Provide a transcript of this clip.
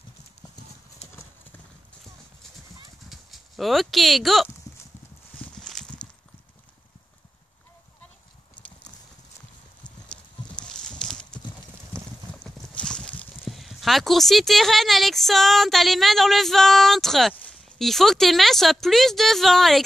Ok, go. Raccourcis tes rênes, Alexandre, t'as les mains dans le ventre. Il faut que tes mains soient plus devant, Alexandre.